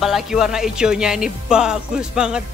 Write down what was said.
Apalagi warna hijaunya ini bagus banget.